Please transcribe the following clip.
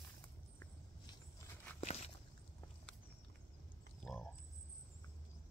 Wow.